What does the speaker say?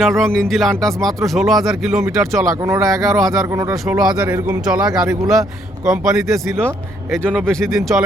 রং, engine untouch, মাত্র 16,000 kilometre চলা, কোনোটা 11,000, কোনোটা 16,000 এরকম চলা। গাড়িগুলা কোম্পানিতে ছিল, এই জন্য বেশি দিন চলে।